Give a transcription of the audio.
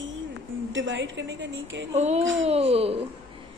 Divide करने का नहीं कह रही। ओ।